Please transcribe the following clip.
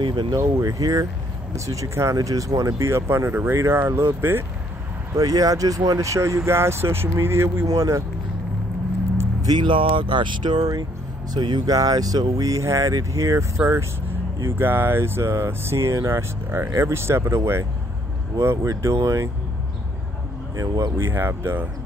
Even know we're here. This is you kind of just want to be up under the radar a little bit. But yeah, I just wanted to show you guys social media. We want to vlog our story so you guys, so we had it here first. You guys seeing our every step of the way, what we're doing and what we have done.